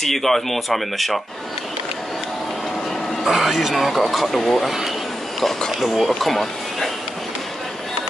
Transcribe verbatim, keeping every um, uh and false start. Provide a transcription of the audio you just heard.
See you guys more time in the shop. Oh, you know, I gotta cut the water. Gotta cut the water, come on.